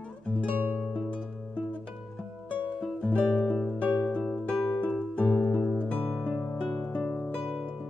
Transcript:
(no speech)